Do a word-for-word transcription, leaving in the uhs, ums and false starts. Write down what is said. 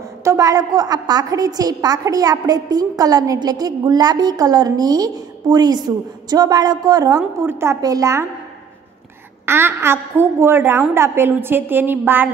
તો બાળકો, આ પાંખડી છે એ પાંખડી આપણે પિંક કલરની એટલે કે ગુલાબી કલરની પૂરીશું. જો બાળકો, રંગ પૂરતા પહેલાં આ આખું ગોળ રાઉન્ડ આપેલું છે તેની બહાર.